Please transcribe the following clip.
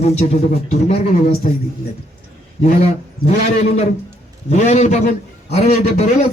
ఒక దుర్మార్గ వ్యవస్థ ఇది. ఇవాళ వీఆర్ఏలు ఉన్నారు. వీఆర్ఏలు పాపం 60-70 రోజులు.